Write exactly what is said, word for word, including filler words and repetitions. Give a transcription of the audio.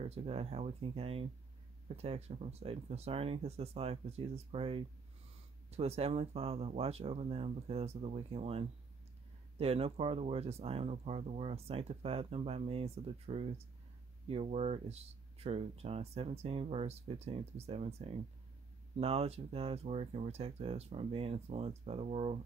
To God how we can gain protection from Satan. Concerning his disciples, Jesus prayed to his heavenly Father, watch over them because of the wicked one. They are no part of the world, just I am no part of the world. Sanctify them by means of the truth. Your word is true. John seventeen, verse fifteen through seventeen. Knowledge of God's word can protect us from being influenced by the world.